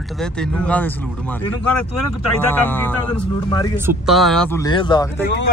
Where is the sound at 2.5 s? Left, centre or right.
Centre.